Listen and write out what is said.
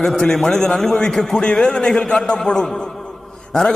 நரகத்திலே மனிதன் அனுபவிக்கக்கூடிய வேதனைகள் காட்டப்படும். நரக.